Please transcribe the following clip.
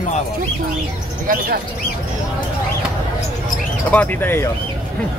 Mga boss. Ito po, Tita A, oh.